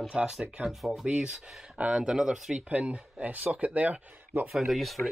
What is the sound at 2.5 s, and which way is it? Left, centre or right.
Speech, right.